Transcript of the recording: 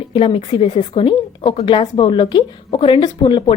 ఇలా మిక్సీ వేసేసుకొని ఒక గ్లాస్ బౌల్లోకి ఒక 2 స్పూన్ల పొడి.